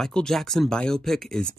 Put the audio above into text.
Michael Jackson biopic is